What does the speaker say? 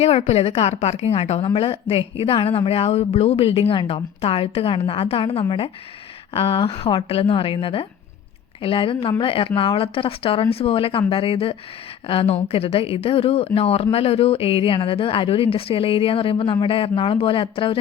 കുഴപ്പമില്ല, ഇത് car parking ആട്ടോ. നമ്മൾ ഇതാണ് നമ്മുടെ ആ ഒരു ബ്ലൂ ബിൽഡിംഗ് കണ്ടോ താഴത്ത് കാണുന്ന, അതാണ് നമ്മുടെ ഹോട്ടൽ എന്ന് പറയുന്നത്. എല്ലാവരും നമ്മൾ എറണാകുളത്തെ റെസ്റ്റോറൻറ്റ്സ് പോലെ കമ്പയർ ചെയ്ത് നോക്കരുത്. ഇത് ഒരു നോർമൽ ഒരു ഏരിയ ആണ്. അതായത് അരൂർ ഇൻഡസ്ട്രിയൽ ഏരിയ എന്ന് പറയുമ്പോൾ നമ്മുടെ എറണാകുളം പോലെ അത്ര ഒരു